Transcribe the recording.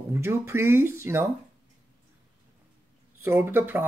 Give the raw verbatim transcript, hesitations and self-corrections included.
Would you please, you know, solve the problem?